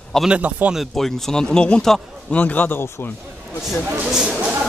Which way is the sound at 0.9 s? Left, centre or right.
Centre.